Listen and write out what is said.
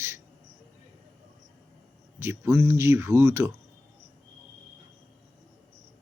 যে পুঞ্জীভূত।